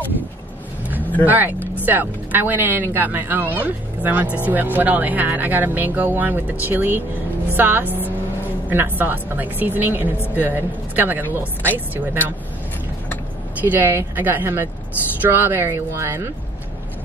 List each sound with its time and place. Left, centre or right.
1.2 s speech: right
13.6 s speech: right